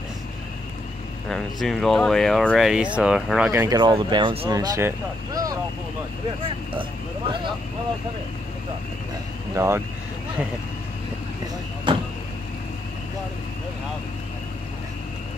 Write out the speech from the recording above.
I'm zoomed all the way already, so we're not gonna get all the bouncing and shit. Dog.